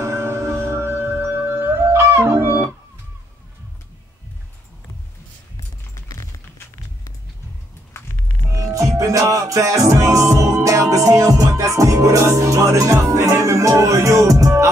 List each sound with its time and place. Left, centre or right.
0.0 s music: right
8.5 s music: right